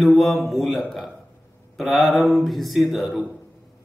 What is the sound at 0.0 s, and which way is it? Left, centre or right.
Speech, centre.